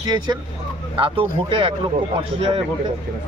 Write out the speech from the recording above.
চেয়েছেন এত ভোটে, 1,25,000 ভোটে।